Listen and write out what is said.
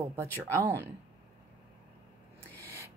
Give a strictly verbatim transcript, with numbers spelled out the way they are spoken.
But your own.